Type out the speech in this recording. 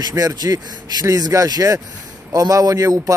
Śmierci, ślizga się, o mało nie upada.